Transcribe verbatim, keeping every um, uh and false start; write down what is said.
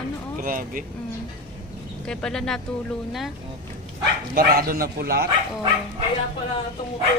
Ano, oh. Grabe. Mm. Kaya pala natulo na. Barado na po lahat. Oh. Kaya pala tumutulo.